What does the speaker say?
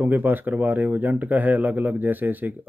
के पास करवा रहे हो, एजेंट का है अलग अलग, जैसे जैसे।